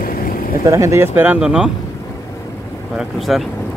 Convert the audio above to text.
Está la gente ya esperando, ¿no? Para cruzar.